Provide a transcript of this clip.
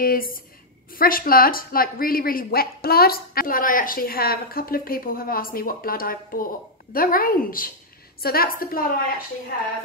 Is fresh blood, like really, really wet blood. And blood I actually have, a couple of people have asked me what blood I bought. The range. So that's the blood I actually have.